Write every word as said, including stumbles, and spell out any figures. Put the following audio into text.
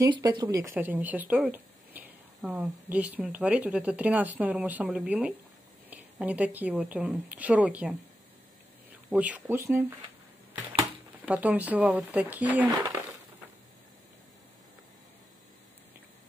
семьдесят пять рублей, кстати, они все стоят. десять минут варить. Вот это тринадцатый номер мой самый любимый. Они такие вот широкие. Очень вкусные. Потом взяла вот такие.